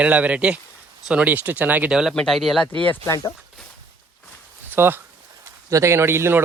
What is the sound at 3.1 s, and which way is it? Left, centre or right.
Speech, left.